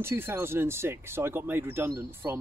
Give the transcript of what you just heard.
In 2006, I got made redundant from